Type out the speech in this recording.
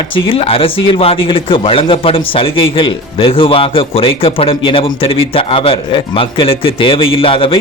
ஆட்சியில் அரசியல்வாதிகளுக்கு வழங்கப்படும் சலுகைகள் வெகுவாக குறைக்கப்படும் எனவும் தெரிவித்த அவர், மக்களுக்கு தேவையில்லாதவை